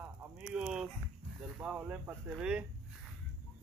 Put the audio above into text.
Amigos del Bajo Lempa TV.